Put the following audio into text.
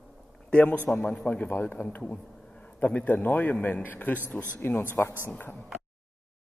Der muss man manchmal Gewalt antun, damit der neue Mensch, Christus, in uns wachsen kann.